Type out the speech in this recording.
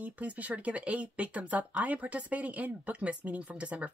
Please be sure to give it a big thumbs up. I am participating in Bookmas, meaning from December